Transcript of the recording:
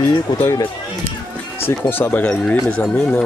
Kontan remèt. Se konsa bagay yo ye, mezanmi.